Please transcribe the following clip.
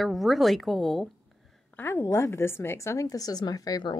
They're really cool. I love this mix. I think this is my favorite